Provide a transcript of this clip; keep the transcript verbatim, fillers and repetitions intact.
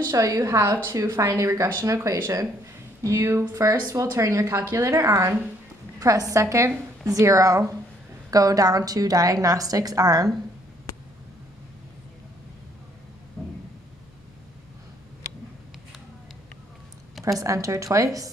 Show you how to find a regression equation. You first will turn your calculator on, press second, zero, go down to diagnostics arm, press enter twice.